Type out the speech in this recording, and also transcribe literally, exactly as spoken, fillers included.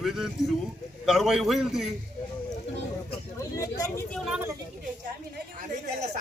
निवेदन देऊ, कारवाई होईल ती. त्यांनीच येऊन आम्हाला लेखी द्यायची, आम्ही नाही लिहून.